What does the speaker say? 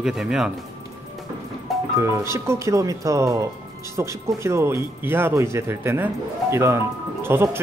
보게 되면 그 19km 시속 19km 이하로 이제 될 때는 이런 저속.